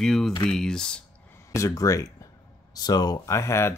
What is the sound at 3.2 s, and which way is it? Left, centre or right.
Speech, left.